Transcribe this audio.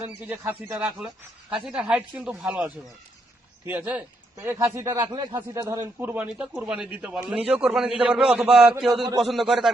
কি যে খাসিটা রাখলে, খাসিটার হাইট কিন্তু ভালো আছে ভাই, ঠিক আছে? তো এই খাসিটা রাখলে খাসিটা ধরেন কুরবানিতে কুরবানি দিতে পারলে, নিজেও কোরবানি দিতে পারবে, অথবা কেউ যদি পছন্দ করে তার।